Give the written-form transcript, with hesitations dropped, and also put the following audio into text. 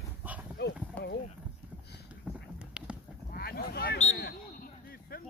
Jo, han er god.